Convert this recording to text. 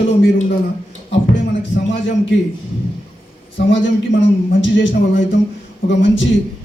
మీరు ఉండాలి. అప్పుడే మనకి సమాజంకి మనం మంచి చేసిన వాళ్ళు అవుతాం. ఒక మంచి.